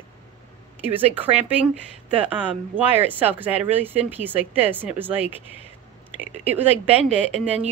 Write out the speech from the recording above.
It was like cramping the wire itself, because I had a really thin piece like this, and it was like, it would like bend it, and then